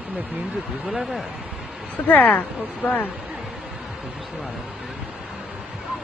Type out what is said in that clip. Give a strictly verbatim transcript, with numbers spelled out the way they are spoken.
那名字读出来的。是的，我知道呀。我不是。